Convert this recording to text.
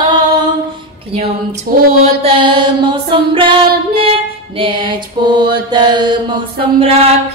ងខ្ញុំឆ្ពោះទៅមកសម្រាប់អ្នក អ្នកឆ្ពោះទៅមកសម្រាប់។